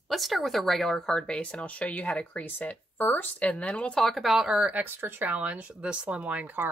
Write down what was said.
Let's start with a regular card base and I'll show you how to crease it first, and then we'll talk about our extra challenge, the slimline card.